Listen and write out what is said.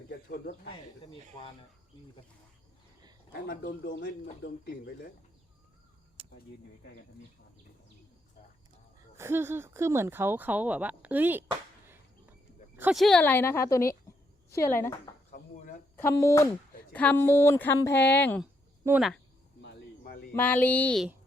จะชนรถไถ ไม่ถ้ามีควานอะไม่มีปัญหา ให้มันดมดมให้มันดมกลิ่นไปเลย ถ้ายืนอยู่ใกล้ๆกันถ้ามีควานอยู่ตรงนี้ คือเหมือนเขาแบบว่า เอ้ยเขาชื่ออะไรนะคะ ตัวนี้ ชื่ออะไรนะ ขมูนะ คำมูลคำมูลคำแพง นู่นน่ะ มาลี มาลี มาลี